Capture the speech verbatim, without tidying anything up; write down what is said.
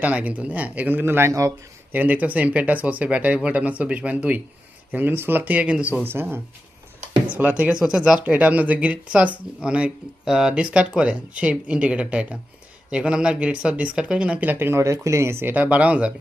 এটা না কিন্তু, হ্যাঁ, এখন কিন্তু লাইন অফ। এখানে দেখতে পাচ্ছি এম্পিয়ারটা চলছে, ব্যাটারি ভোল্ট আপনার চব্বিশ পয়েন্ট দুই। এখন কিন্তু সোলার থেকে কিন্তু চলছে, হ্যাঁ, সোলার থেকে চলছে। জাস্ট এটা আপনার যে গ্রিড চার্জ মানে ডিসকার্ড করে সেই ইন্ডিকেটারটা এটা। এখন আপনার grid charge discard করে কিনা প্লাগটা কিন্তু অর্ডার খুলে নিয়েছে, এটা বাড়ানো যাবে।